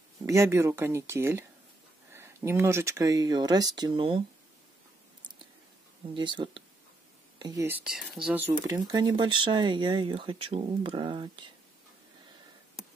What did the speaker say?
Я беру канитель, немножечко ее растяну. Здесь вот есть зазубринка небольшая, я ее хочу убрать.